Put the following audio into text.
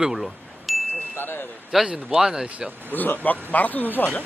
왜 불러? 따라야 돼. 저 아저씨 근데 뭐 하는 아저씨야? 몰라. 막 마라톤 선수 아니야?